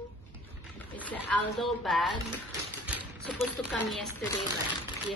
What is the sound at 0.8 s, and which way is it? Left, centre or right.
Speech, centre.